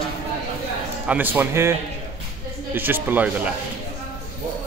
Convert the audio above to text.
And this one here is just below the left.